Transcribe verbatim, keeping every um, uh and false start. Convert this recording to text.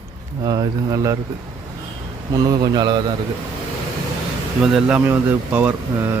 இது நல்லா இருக்குது. முன்னுக்கும் கொஞ்சம் அழகாக தான் இருக்குது. இது வந்து எல்லாமே வந்து பவர்.